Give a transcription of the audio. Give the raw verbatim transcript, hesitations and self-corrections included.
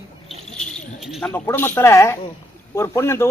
நம்ம குடும்பத்துல ஒரு பொண்ணு இந்த.